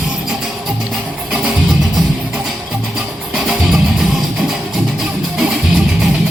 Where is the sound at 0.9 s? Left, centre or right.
Centre.